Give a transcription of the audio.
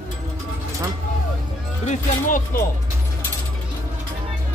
Krystian, mocno!